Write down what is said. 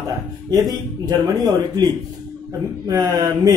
है। यदि जर्मनी और इटली में।